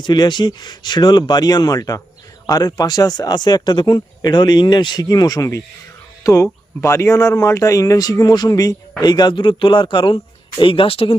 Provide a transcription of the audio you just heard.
চলে আসি, সেটা হলো বারিয়ান মালটা। আর এর পাশে আছে একটা দেখুন, এটা হলো ইন্ডিয়ান সিকি মৌসুম্বি। তো বারিয়ানার মালটা, ইন্ডিয়ান সিকি মৌসুম্বি, এই গাছ দুটো তোলার কারণ এই গাছটা কিন্তু।